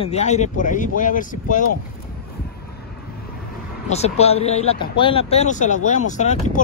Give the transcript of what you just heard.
De aire por ahí, voy a ver si puedo. No se puede abrir ahí la cajuela, pero se las voy a mostrar aquí por